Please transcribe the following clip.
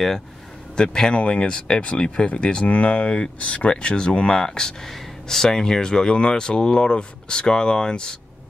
The paneling is absolutely perfect. There's no scratches or marks. Same here as well. You'll notice a lot of Skylines.